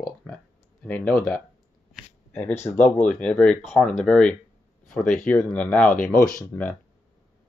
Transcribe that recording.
World, man. And they know that. And bitches love worldly things. They're very carnal. They're very for the here and the now, the emotions, man.